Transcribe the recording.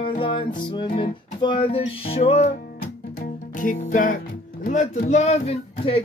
Line swimming for the shore. Kick back and let the loving take.